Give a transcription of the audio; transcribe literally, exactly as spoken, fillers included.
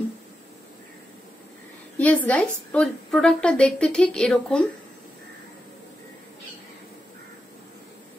Yes guys, প্রোডাক্টটা দেখতে ঠিক এরকম।